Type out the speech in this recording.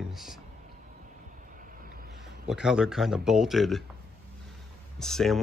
Look how they're kind of bolted. Same.